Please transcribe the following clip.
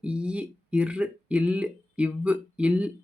இ, இர், இல், இவ், இல்.